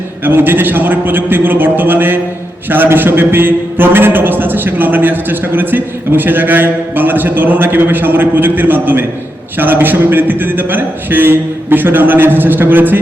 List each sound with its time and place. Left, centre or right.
0.3 s a man's voice: right